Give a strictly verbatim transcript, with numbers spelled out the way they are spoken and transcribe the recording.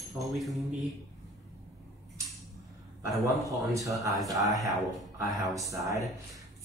Or vitamin B. But one point, as I have I have said.